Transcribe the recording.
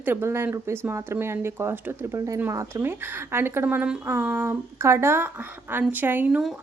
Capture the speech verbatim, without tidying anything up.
Triple nine rupees మాత్రమే అండి cost, triple nine మాత్రమే. అండ్ ఇక్కడ మనం కడ అండ్ చైను.